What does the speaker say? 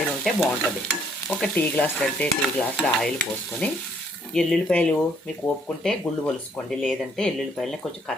ఉంటే బాగుంటుంది. ఒక టీ గ్లాసులు అంటే టీ గ్లాసులో ఆయిల్ పోసుకొని, ఎల్లుల్లిపాయలు మీకు ఓపుకుంటే గుళ్ళు ఒలుసుకోండి, లేదంటే ఎల్లుల్లిపాయలని కొంచెం కట్.